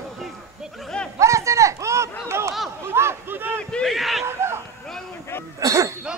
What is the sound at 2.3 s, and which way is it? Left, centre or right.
Snicker, right.